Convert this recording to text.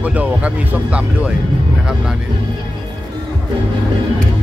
โดครับมีส้มตำด้วยนะครับร้านนี้